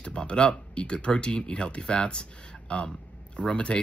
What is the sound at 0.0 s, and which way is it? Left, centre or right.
Speech, left.